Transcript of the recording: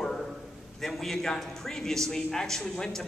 Than we had gotten previously actually went to